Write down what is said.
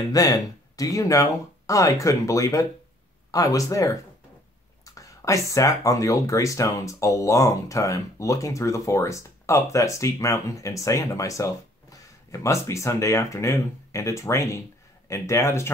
And then, do you know, I couldn't believe it. I was there. I sat on the old gray stones a long time, looking through the forest, up that steep mountain, and saying to myself, it must be Sunday afternoon, and it's raining, and Dad is trying.